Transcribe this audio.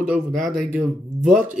Over nadenken, wat